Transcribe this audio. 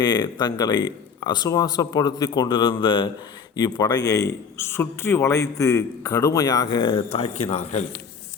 தங்களை அசுவாசப்படுத்தி கொண்டிருந்த இப்படையை சுற்றி வளைத்து கடுமையாக தாக்கினார்கள்.